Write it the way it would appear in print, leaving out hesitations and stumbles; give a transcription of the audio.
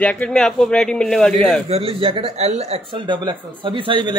Jacket में आपको variety मिलने वाली है। Girlish jacket L XL double XL सभी साइज मिलेगा।